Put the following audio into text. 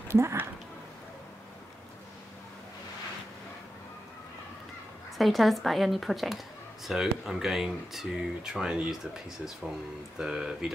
Nah. So you tell us about your new project. So I'm going to try and use the pieces from the